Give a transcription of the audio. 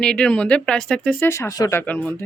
নেটের মধ্যে প্রাইস থাকতেছে 700 টাকার মধ্যে।